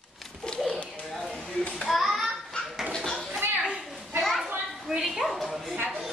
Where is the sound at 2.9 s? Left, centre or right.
Centre.